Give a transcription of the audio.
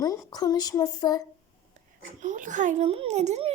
Konuşması. Ne oldu hayvanım, neden?